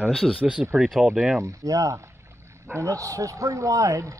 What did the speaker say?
Now this is a pretty tall dam. Yeah, and it's pretty wide.